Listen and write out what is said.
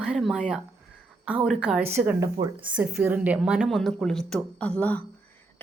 മനോഹരമായ ആ ഒരു കാഴ്ച കണ്ടപ്പോൾ സഫീറിന്റെ മനമൊന്ന് കുളിർത്തു. അല്ലാ.